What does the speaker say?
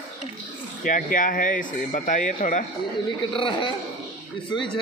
क्या क्या है इस बताइए थोड़ा। ये इंडिकेटर है, ये स्विच।